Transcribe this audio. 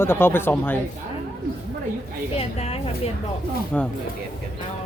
แต่เขาไปซ่อมให้ เปลี่ยนได้ค่ะ เปลี่ยนเบาะ อ่า